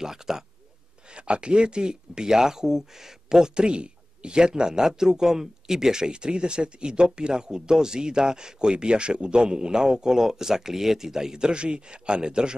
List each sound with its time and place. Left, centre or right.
0.0 s speech: centre
1.1 s speech: right